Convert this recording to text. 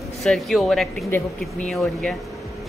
Sir की over acting देखो कितनी हो रही है।